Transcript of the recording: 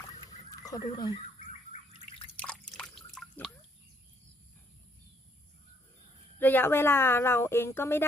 ขอดูหน่อย ระยะเวลาเราเองก็ไม่ได้